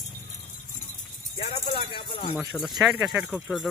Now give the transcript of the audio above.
माशाल्लाह, साइड का साइड खूबसूरत।